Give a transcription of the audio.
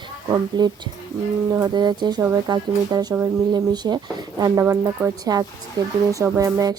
Complete হতে যাচ্ছে। সবাই কাকিমি তারা সবাই মিলেমিশে রান্নাবান্না করছে। আজকের দিনে সবাই আমরা।